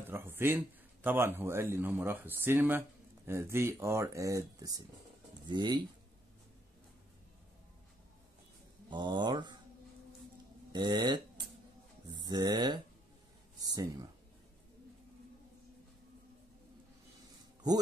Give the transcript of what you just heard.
راحوا فين؟ طبعا هو قال لي ان هم راحوا السينما. They are at the cinema. They are at the cinema. Who